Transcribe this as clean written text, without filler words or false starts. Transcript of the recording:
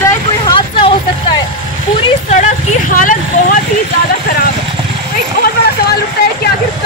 कोई हादसा हो सकता है। पूरी सड़क की हालत बहुत ही ज़्यादा खराब है। तो एक बहुत बड़ा सवाल उठता है कि आखिर।